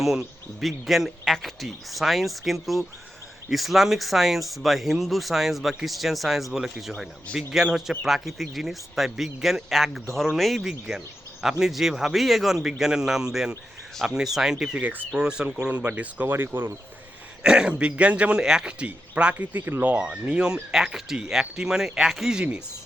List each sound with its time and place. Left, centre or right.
0.0 s speech: centre; by 16.7 s right
17.4 s speech: centre
20.1 s speech: centre